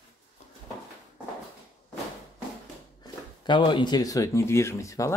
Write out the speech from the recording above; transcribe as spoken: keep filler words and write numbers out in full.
Кого интересует недвижимость в Алании?